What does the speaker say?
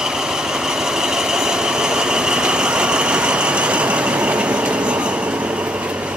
(no speech)